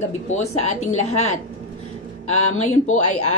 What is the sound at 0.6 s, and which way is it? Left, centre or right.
Speech, left.